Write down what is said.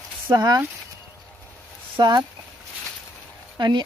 6, 7 आणि.